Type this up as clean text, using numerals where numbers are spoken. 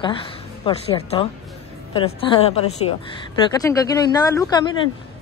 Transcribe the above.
Por cierto, pero está desaparecido. Pero cachen que aquí no hay nada, Luca, miren.